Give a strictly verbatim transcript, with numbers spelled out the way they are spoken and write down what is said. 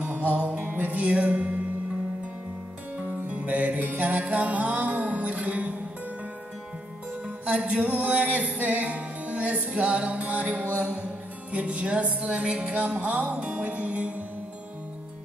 Home with you. Baby, can I come home with you? I'd do anything in this God Almighty world if you just let me come home with you.